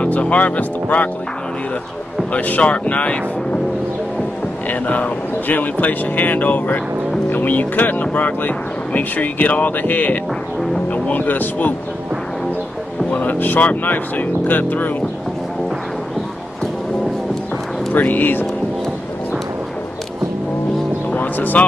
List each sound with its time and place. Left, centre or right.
0.0 s speech: left
2.3 s speech: left
4.6 s speech: left
13.1 s speech: left
17.9 s speech: left
21.1 s music: left